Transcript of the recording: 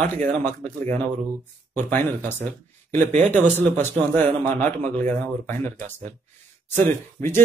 நாட்டுக்கு எதனா மக்களுக்கு எதனா ஒரு பயன் இருக்கா சார்? இல்லை பேட்டை வசூலில் ஃபர்ஸ்ட் வந்தால் எதனா நாட்டு மக்களுக்கு எதனா ஒரு பயன் இருக்கா சார்? சார் விஜய்.